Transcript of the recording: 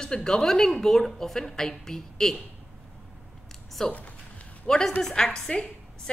The governing board of an IPA. So, what does this act say?